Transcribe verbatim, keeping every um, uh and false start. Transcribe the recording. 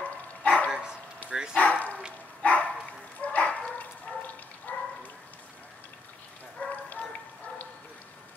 Hey, Grace. Gracie. Four, five, five, good, good.